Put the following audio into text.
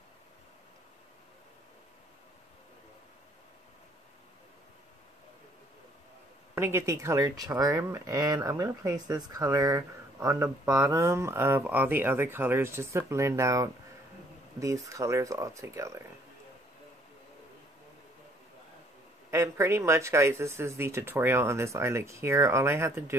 I'm going to get the color Charm, and I'm going to place this color on the bottom of all the other colors just to blend out these colors all together. And pretty much, guys, this is the tutorial on this eye look here. All I have to do